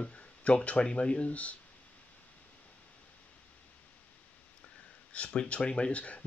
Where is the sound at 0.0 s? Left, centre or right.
Left.